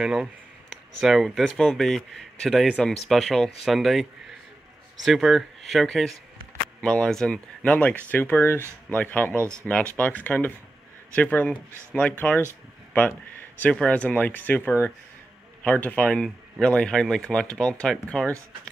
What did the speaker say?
Channel. So this will be today's special Sunday Super Showcase. Well, as in, not like supers, like Hot Wheels Matchbox kind of super like cars, but super as in like super hard to find, really highly collectible type cars.